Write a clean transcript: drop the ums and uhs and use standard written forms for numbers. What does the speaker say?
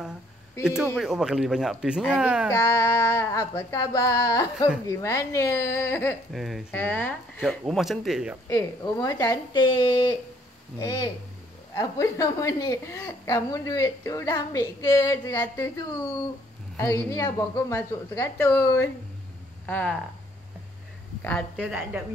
Itu berapa kali banyak peace-nya. Adika, apa khabar? Gimana? Ha? Cakap, rumah cantik cakap. Eh, rumah cantik. Eh, apa nama ni? Kamu duit tu dah ambil ke 100 tu? Hari ni abang kau masuk 100. Ha. Kata tak ada.